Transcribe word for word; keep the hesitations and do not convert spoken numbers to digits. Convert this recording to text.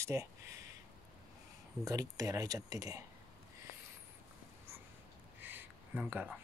して、ガリッとやられちゃってて、なんか。